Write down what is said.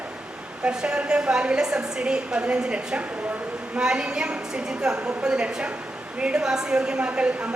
കർഷകർക്ക് പാൽവില സബ്സിഡി 15 ലക്ഷം, മാലിന്യം ശുചിത്വം 30 ലക്ഷം, വീട് വാസയോഗ്യമാക്കൽ.